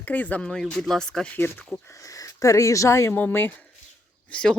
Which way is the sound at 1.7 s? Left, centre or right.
Centre.